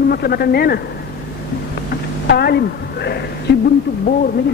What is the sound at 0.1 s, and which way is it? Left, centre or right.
Speech, left.